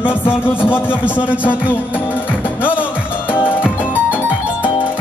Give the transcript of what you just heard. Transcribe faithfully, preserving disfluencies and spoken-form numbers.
Ömer Sargı Suat Yapışları Çatı. Yalla.